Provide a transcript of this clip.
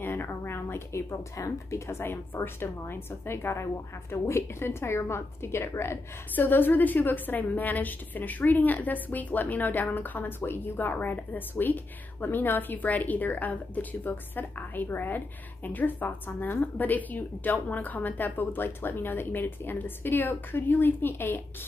In around like April 10th because I am first in line, so thank God I won't have to wait an entire month to get it read. So those were the two books that I managed to finish reading this week. Let me know down in the comments what you got read this week. Let me know if you've read either of the two books that I read and your thoughts on them. But if you don't want to comment that but would like to let me know that you made it to the end of this video, could you leave me a